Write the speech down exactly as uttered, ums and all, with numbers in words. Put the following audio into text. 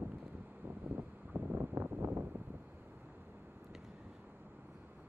(no speech)